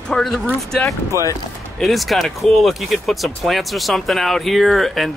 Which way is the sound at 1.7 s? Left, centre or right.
Centre.